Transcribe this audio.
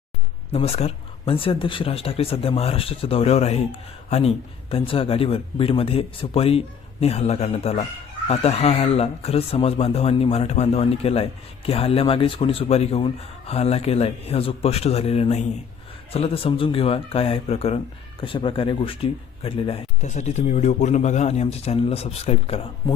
नमस्कार. मनसे अध्यक्ष राज ठाकरे सध्या महाराष्ट्राच्या दौऱ्यावर आहे आणि त्यांच्या गाडीवर बीडमध्ये सुपारीने हल्ला करण्यात आला. आता हा हल्ला खरंच समाज बांधवांनी, मराठा बांधवांनी केला आहे की हल्ल्यामागेच कोणी सुपारी घेऊन हा हल्ला केला आहे, हे अजून स्पष्ट झालेलं नाही आहे. चला तर समजून घेऊया काय आहे प्रकरण, कशा प्रकारे गोष्टी घडलेल्या आहेत. त्यासाठी तुम्ही व्हिडिओ पूर्ण बघा आणि आमच्या चॅनलला सबस्क्राईब करा.